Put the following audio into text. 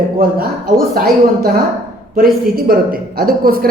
ಕೋಲ್ನ, ಅವು ಸಾಯುವಂತಹ ಪರಿಸ್ಥಿತಿ ಬರುತ್ತೆ. ಅದಕ್ಕೋಸ್ಕರ.